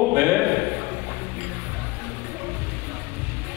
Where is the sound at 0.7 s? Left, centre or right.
Right.